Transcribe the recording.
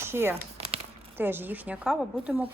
Ще теж їхня кава, будемо.